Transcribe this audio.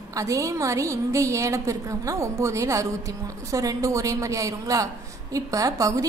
அதே மாதிரி இங்கே 7 பெருக்கணும்னா 9 7 63. ஸோ ரெண்டும் ஒரே மாதிரி ஆயிருங்களா? இப்போ பகுதி